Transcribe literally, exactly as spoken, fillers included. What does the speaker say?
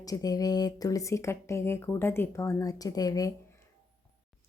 ಹಚ್ಚಿದ್ದೇವೆ. ತುಳಸಿ ಕಟ್ಟೆಗೆ ಕೂಡ ದೀಪವನ್ನು ಹಚ್ಚಿದ್ದೇವೆ.